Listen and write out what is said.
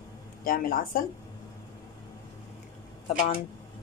تعمل عسل طبعا.